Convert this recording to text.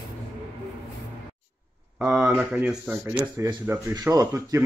А, наконец-то, наконец-то я сюда пришел, а тут темно.